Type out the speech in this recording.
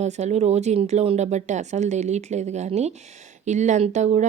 అసలు రోజు ఇంట్లో ఉండబట్టి అసలు తెలియట్లేదు, కానీ ఇల్లంతా కూడా.